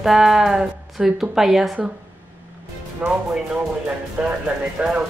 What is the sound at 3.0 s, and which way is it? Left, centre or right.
Speech, right.